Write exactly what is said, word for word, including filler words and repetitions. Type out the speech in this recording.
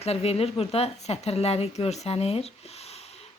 Verilir. Burada sətirləri görsənir.